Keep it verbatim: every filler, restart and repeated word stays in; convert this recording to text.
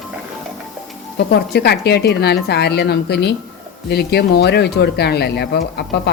അപ്പോൾ കുറച്ച് കട്ടിയായിട്ട് ഇരുന്നാലും സാരില്ല, നമുക്കിനി ഇതിലേക്ക് മോരൊഴിച്ച് കൊടുക്കാനുള്ളതല്ലേ. അപ്പോൾ അപ്പോൾ.